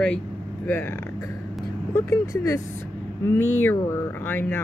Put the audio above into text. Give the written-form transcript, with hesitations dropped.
Right back. Look into this mirror I'm now.